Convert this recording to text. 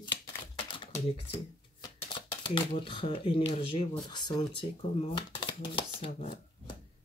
Connecté. Et votre énergie, votre santé, comment ça va.